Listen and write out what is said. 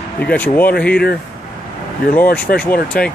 You got your water heater, your large freshwater tank.